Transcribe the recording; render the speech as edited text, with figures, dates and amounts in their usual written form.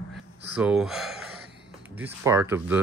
So this part of the